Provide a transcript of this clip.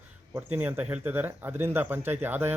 ಕೊಡ್ತೀನಿ ಅಂತ ಹೇಳ್ತಿದ್ದಾರೆ. ಅದರಿಂದ ಪಂಚಾಯತಿ ಆದಾಯ.